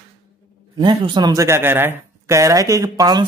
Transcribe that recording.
next question हमसे क्या कह रहा है, कह रहा है कि एक 5